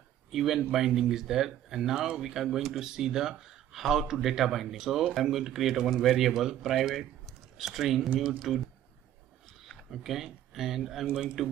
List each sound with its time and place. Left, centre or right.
0.3 s speech: centre
9.7 s speech: centre
11.1 s speech: right